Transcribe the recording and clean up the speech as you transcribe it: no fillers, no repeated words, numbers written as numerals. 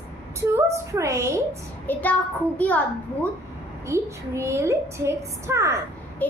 Too strange. এটা খুবই অদ্ভুত। It really takes time.